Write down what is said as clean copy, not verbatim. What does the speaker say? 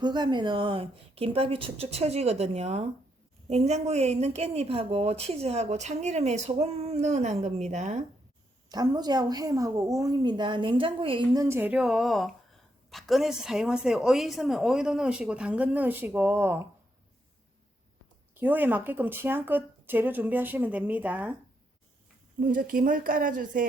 그가면은 김밥이 축축 처지거든요. 냉장고에 있는 깻잎하고 치즈하고 참기름에 소금 넣어놓은 겁니다. 단무지하고 햄하고 우엉입니다. 냉장고에 있는 재료 다 꺼내서 사용하세요. 오이 있으면 오이도 넣으시고 당근 넣으시고 기호에 맞게끔 취향껏 재료 준비하시면 됩니다. 먼저 김을 깔아주세요.